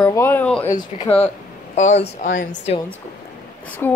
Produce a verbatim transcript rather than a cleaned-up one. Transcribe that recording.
A while is because I am still in school. School.